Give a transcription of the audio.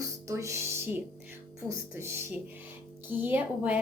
Пустощі. Пустощі. Kie.